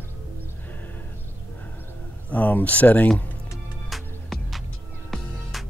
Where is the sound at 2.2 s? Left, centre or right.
Left.